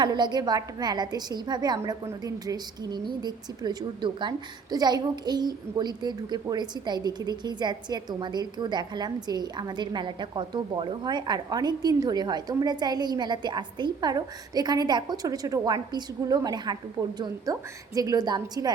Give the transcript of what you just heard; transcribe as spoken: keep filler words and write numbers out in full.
ভালো লাগে, বাট মেলাতে সেইভাবে আমরা কোনো দিন ড্রেস কিনিনি। দেখছি প্রচুর দোকান। তো যাই হোক, এই গলিতে ঢুকে পড়েছি, তাই দেখে দেখেই যাচ্ছি আর তোমাদেরকেও দেখালাম যে আমাদের মেলাটা কত বড় হয় আর অনেক দিন ধরে হয়। তোমরা চাইলে এই মেলাতে আসতেই পারো। তো এখানে দেখো ছোটো ছোটো ওয়ান পিসগুলো, মানে হাঁটু পর্যন্ত, যেগুলো দাম ছিল।